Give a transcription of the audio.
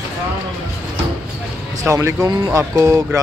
अस्सलाम वालेकुम, आपको।